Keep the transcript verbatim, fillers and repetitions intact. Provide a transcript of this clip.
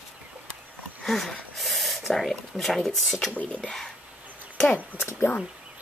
Sorry, I'm trying to get situated. Okay, let's keep going.